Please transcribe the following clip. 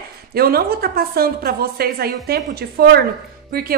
Eu não vou estar passando pra vocês aí o tempo de forno, porque